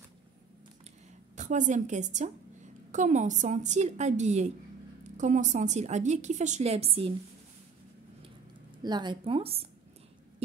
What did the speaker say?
Troisième question. Comment sont-ils habillés? Comment sont-ils habillés? كيفاش لابسين؟ La réponse.